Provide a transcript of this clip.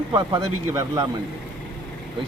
பதவிக்கு வரலாம் என்று.